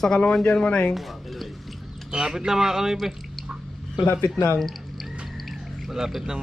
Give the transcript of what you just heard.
Sa kalawan dyan, Manay. Malapit na mga kanoypi. Malapit nang. Malapit nang.